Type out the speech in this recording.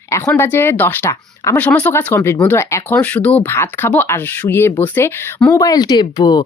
এখন বাজে 10টা, আমার সমস্ত কাজ কমপ্লিট বন্ধুরা। এখন শুধু ভাত খাবো আর শুয়ে বসে মোবাইল টিপবো।